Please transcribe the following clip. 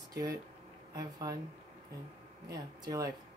Do it, have fun, and yeah, it's your life.